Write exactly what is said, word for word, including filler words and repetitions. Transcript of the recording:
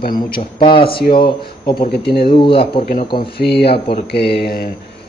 En mucho espacio, o porque tiene dudas, porque no confía, porque.